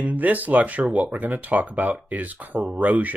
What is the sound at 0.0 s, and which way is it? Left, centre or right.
Speech, right.